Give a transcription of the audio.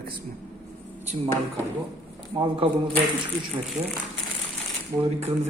Kısmı için mavi kablo. Mavi kablomuz yaklaşık 3 metre. Burada bir kırmızı.